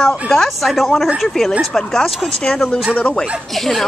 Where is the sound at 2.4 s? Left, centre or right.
Centre.